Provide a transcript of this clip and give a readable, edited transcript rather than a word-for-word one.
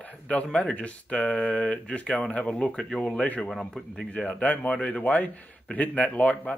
It doesn't matter. Just go and have a look at your leisure when I'm putting things out. Don't mind either way, but hitting that like button.